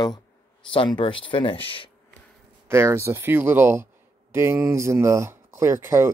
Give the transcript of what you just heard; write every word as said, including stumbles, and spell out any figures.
Sunburst finish. There's a few little dings in the clear coat.